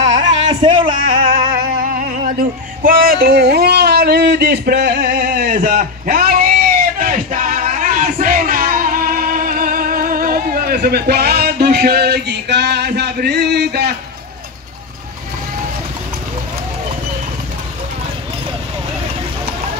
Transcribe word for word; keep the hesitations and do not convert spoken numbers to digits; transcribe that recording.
A seu lado. Quando uma lhe despreza, a outra está a seu lado. Quando chega em casa, briga.